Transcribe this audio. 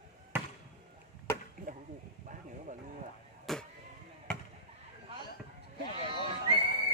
Bá ngửa bà ngưa.